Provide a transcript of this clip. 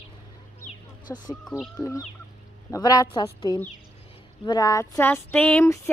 Čo si kúpili? No vráť sa s tým. Vráť sa s tým.